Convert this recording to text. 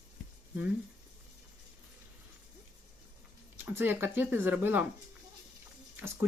Це я котлети зробила з.